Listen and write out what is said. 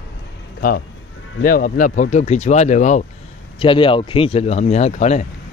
खाओ, ले अपना फोटो खिंचवा ले, आओ चले आओ, खींच लो, हम यहाँ खड़े हैं।